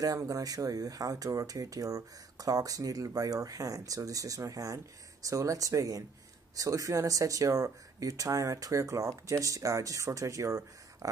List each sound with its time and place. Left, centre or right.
0.2 s speech: right